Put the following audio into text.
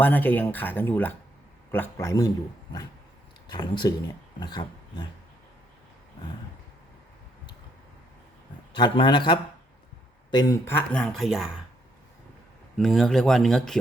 ว่าน่าจะยังขายกันอยู่หลักหลายหมื่นอยู่นะ ฐานหนังสือเนี่ยนะครับนะ ถัดมานะครับ เป็นพระนางพญา เนื้อเรียกว่าเนื้อเขียว